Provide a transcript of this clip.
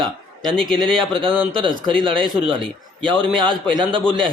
त्यांनी केलेल्या या प्रकारानंतरच खरी लढाई सुरू झाली. यावर मी आज पहिल्यांदा बोलले आहे.